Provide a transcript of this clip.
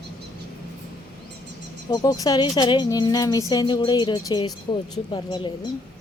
ఒక్కొక్కసారి సరే నిన్న మిస్ అయింది కూడా ఈరోజు చేసుకోవచ్చు, పర్వాలేదు.